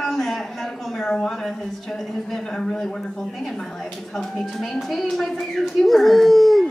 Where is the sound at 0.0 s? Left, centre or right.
Centre.